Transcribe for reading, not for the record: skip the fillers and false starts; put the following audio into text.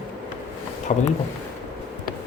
답은 1번.